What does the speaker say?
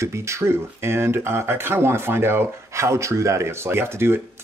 be true. And I kind of want to find out how true that is. Like, you have to do it.